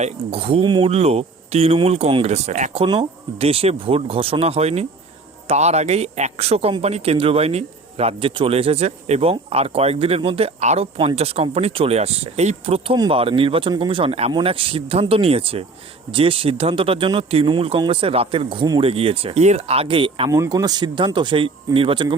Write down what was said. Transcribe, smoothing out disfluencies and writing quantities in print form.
ঘুম উড়ল তৃণমূল কংগ্রেসের। এখনও দেশে ভোট ঘোষণা হয়নি, তার আগেই 100 কোম্পানি কেন্দ্রীয় বাহিনী রাজ্যে চলে এসেছে এবং আর কয়েকদিনের মধ্যে আরও 50 কোম্পানি চলে আসছে। এই প্রথমবার নির্বাচন কমিশন এমন এক সিদ্ধান্ত নিয়েছে যে সিদ্ধান্তটার জন্য তৃণমূল কংগ্রেসের রাতের ঘুম উড়ে গিয়েছে। এর আগে এমন কোনো সিদ্ধান্ত সেই নির্বাচন।